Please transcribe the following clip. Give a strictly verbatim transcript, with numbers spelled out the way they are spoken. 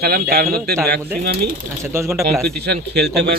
দেখালাম, তার মধ্যে তার মধ্যে ম্যাক্সিমামই আচ্ছা দশ ঘন্টা প্লাস কম্পিটিশন খেলতে পারবে।